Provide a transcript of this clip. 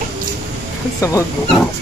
Sabog.